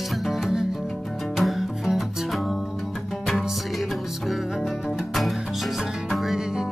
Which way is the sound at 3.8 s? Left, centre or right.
Centre.